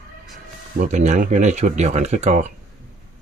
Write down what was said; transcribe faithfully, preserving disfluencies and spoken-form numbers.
บ่เป็นหยังอยู่ในชุดเดียวกันคือเก่า